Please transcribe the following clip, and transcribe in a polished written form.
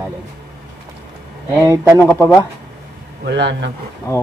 Eh, tanong ka pa ba? Wala na po.